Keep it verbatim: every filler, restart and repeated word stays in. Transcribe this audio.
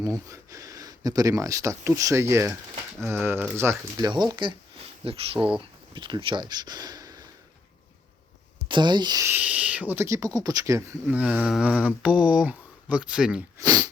Тому не переймаюся. Так, тут ще є е, захист для голки, якщо підключаєш. Та й отакі покупочки е, по вакцині.